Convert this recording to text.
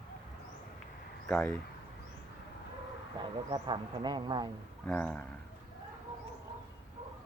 ไก่ ไก่แล้วก็ทำแขนงใหม่ อ่า